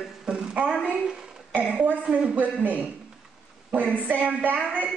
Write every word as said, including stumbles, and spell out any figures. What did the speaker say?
The army and horsemen with me. When Sanballat